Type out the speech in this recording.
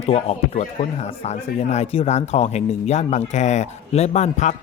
ตัวออกไปตรวจค้นหาสารไซยาไนด์ที่ร้านทองแห่งหนึ่งย่านบางแค และบ้านพัก